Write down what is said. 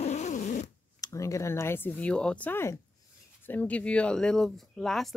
And you get a nice view outside. So let me give you a little last